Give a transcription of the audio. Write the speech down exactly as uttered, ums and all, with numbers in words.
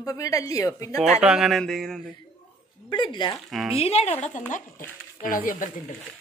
വീടല്ലയോ പിന്നെ ഫോട്ടോ അങ്ങനെ എന്തെങ്കിലും ഉണ്ട്? ഇവിടെ ഇല്ല. ബീനയുടെ അവിടെ ചെന്നാ കിട്ടും, ഗണപതി അമ്പലത്തിന്റെ അടുത്ത്.